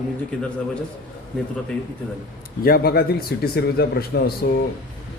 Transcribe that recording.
सुनीलजी केदार साहेबाच्याच नेतृत्वात इथे झाली. या भागातील सिटी सर्व्हिसचा प्रश्न असो.